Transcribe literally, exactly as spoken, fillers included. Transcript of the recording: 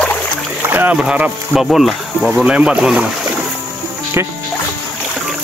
Ya, berharap babon lah, babon lembat teman-teman. Oke.